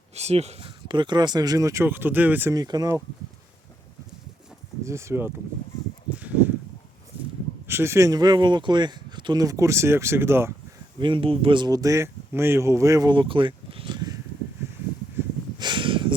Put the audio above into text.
Всіх прекрасних жіночок, хто дивиться мій канал, зі святом. Шифень виволокли, хто не в курсі, як завжди. Він був без води, ми його виволокли.